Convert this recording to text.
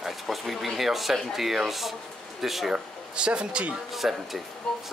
I suppose we've been here 70 years this year. 70? 70.